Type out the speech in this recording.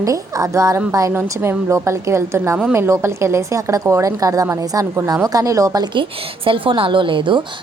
ఆ ద్వారం పైనుంచి మేము లోపలికి వెళ్తున్నాము. మేము లోపలికి వెళ్ళేసి అక్కడ కోడని కడదాం అనేసి అనుకున్నాము. కానీ లోపలికి సెల్ ఫోన్ అలో లేదు.